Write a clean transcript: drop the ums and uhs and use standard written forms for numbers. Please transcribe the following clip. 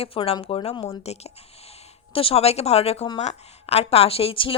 প্রণাম করে নাও মন থেকে। তো সবাইকে ভালো রেখো মা। আর পাশেই ছিল।